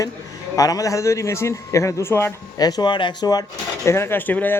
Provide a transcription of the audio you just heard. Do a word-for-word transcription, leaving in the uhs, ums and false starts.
আর আমাদের হাতে তৈরি মেশিন, এখানে দুশো ওয়াট, একশো ওয়াট, একশো ওয়াট, এখানে একটা স্টেবিলাইজার।